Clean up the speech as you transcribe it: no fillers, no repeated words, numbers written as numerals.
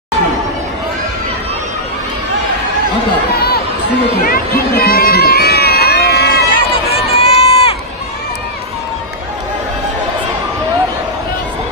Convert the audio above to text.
赤、楠本健太選手。